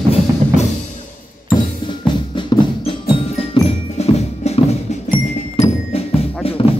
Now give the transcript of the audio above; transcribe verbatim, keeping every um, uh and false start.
Maju.